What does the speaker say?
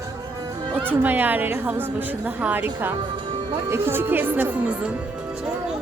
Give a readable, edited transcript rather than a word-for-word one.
Oturma yerleri havuz başında harika. Ve küçük esnafımızın.